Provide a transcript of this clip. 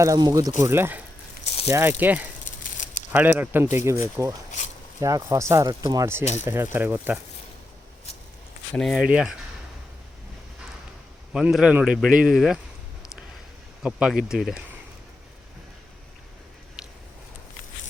ಎಲ್ಲ ಮುಗಿದ ಕೂಡಲೇ ಯಾಕೆ ಹಳೆ ರಟ್ಟನ್ನು ತೆಗಿಬೇಕು, ಯಾಕೆ ಹೊಸ ರಟ್ಟು ಮಾಡಿಸಿ ಅಂತ ಹೇಳ್ತಾರೆ ಗೊತ್ತಾ? Any idea? ಒಂದರ ನೋಡಿ, ಬಿಳಿದು ಇದೆ, ಕಪ್ಪಾಗಿದ್ದು ಇದೆ.